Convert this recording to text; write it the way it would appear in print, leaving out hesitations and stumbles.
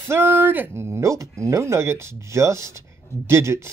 Third, nope, no nuggets, just digits.